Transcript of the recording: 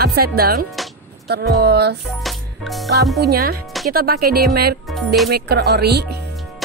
Upside down. Terus lampunya kita pakai Daymaker ori.